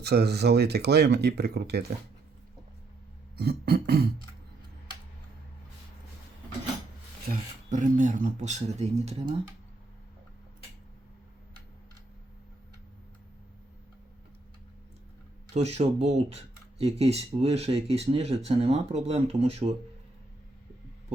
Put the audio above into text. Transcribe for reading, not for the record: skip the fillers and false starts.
Це залити клеєм і прикрутити. Так, примерно посередині треба. То, що болт якийсь вище, якийсь ниже, це нема проблем, тому що.